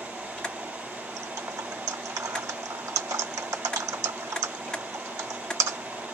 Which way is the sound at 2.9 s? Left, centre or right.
Right.